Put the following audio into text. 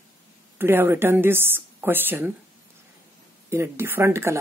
Today I have written this question in a different color.